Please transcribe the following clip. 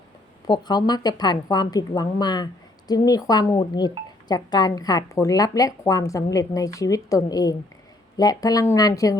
พวกเขามักจะผ่านความผิดหวังมา จึงมีความหงุดหงิดจากการขาดผลลัพธ์และความสำเร็จในชีวิตตนเอง และพลังงานเชิง